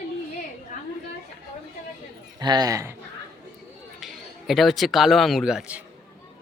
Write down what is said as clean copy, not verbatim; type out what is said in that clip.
হ্যাঁ, এটা হচ্ছে কালো আঙুর গাছ।